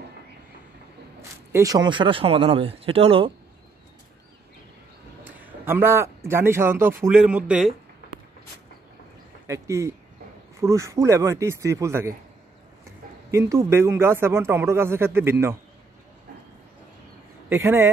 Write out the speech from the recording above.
এই সমস্যাটার সমাধান হবে। সেটা হলো, আমরা জানি সাধারণত ফুলের মধ্যে একটি পুরুষ ফুল এবং একটি স্ত্রী ফুল থাকে, কিন্তু বেগুন গাছ এবং টমেটো গাছের ক্ষেত্রে ভিন্ন। এখানে